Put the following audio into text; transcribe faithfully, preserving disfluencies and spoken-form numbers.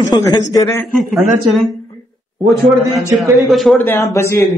Focus करें, अंदर चलें, वो छोड़ दें, छिपकली को छोड़ दें आप, बस ये।